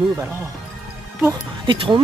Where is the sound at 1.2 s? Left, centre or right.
Centre.